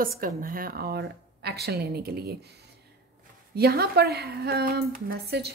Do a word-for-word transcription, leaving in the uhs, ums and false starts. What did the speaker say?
करना है और एक्शन लेने के लिए। यहाँ पर मैसेज।